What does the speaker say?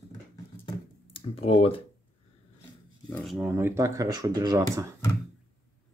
Провод. Должно оно и так хорошо держаться.